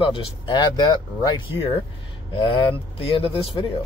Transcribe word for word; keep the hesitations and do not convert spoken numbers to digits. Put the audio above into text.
I'll just add that right here at the end of this video.